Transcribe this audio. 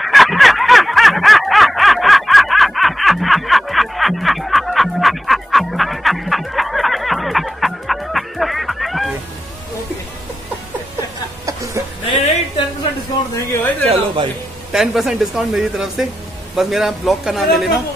नहीं, 10% डिस्काउंट देंगे भाई। चलो भाई 10% डिस्काउंट मेरी तरफ से, बस मेरा ब्लॉग का नाम ले लेना।